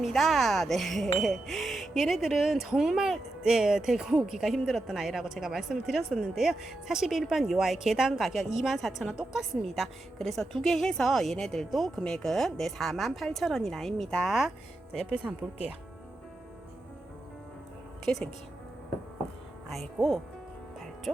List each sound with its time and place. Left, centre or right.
0.0 s a woman's voice: centre
15.1 s speech: right
18.1 s speech: centre
19.6 s speech: centre